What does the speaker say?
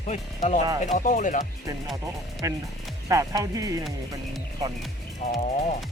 เฮ้ย ตลอด ใช่ เป็น auto เลยเหรอ เป็น auto เป็นตราบเท่าที่ยังเป็นคอน อ๋อ